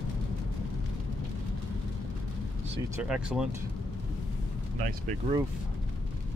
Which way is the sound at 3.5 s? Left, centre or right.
Left.